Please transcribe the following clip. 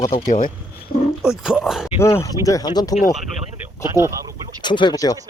갔다 올게요. 어이쿠. 이제 안전통로 걷고 청소해 볼게요.